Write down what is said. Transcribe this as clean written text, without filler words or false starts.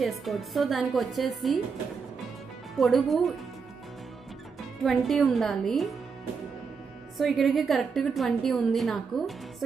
చేసుకోవచ్చు. సో దానికి వచ్చేసి పొడుగు 20 ఉండాలి. సో ఇక్కడికి కరెక్ట్గా 20 ఉంది నాకు. సో.